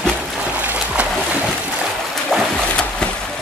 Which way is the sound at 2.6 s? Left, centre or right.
Centre.